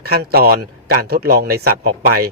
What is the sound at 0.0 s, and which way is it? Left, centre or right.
A man's voice, right.